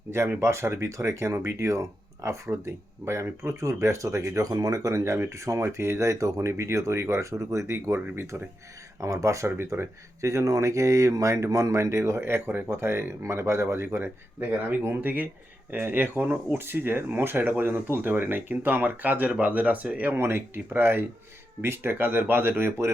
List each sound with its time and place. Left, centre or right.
0.3 s speech: right
9.0 s speech: right; by 20.1 s centre
20.1 s speech: right